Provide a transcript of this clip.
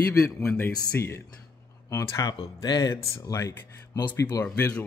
It when they see it. On top of that, like, most people are visual.